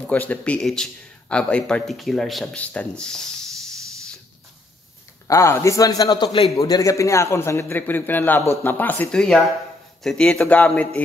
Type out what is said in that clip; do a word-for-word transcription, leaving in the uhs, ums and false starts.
Of course, the pH of a particular substance. Ah, this one is an autoclave. O diri ka piniakon, sang diri pinalabot. Napasi ito iya. So ito ito gamit.